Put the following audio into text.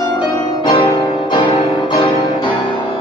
(no speech)